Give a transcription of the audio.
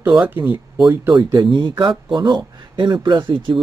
と脇に置いといて、2括弧の n プラス1分。